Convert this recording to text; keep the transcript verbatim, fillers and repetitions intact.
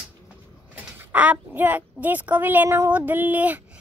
आप जो जिसको भी लेना हो दिल्ली।